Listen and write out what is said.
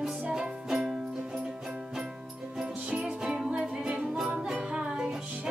Himself. And she's been living on the highest shelf.